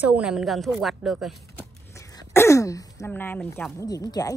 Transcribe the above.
Su này mình gần thu hoạch được rồi. Năm nay mình trồng cái gì cũng trễ.